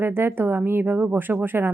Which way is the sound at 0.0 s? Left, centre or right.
Right.